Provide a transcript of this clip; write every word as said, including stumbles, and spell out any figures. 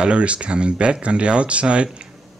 Color is coming back on the outside.